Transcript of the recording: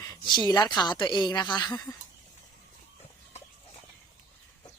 ฉี่รัดขาตัวเองนะคะ